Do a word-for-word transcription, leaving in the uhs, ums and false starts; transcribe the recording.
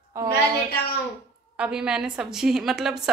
मैं लेटा हूँ। अभी मैंने सब्जी मतलब।